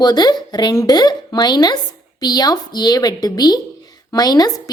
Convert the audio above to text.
போது 2 minus P of ஏ வெட்டு B minus.